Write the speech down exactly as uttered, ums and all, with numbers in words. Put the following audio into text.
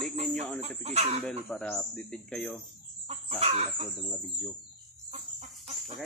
Click ninyo ang notification bell para updated kayo sa aking upload ng mga video.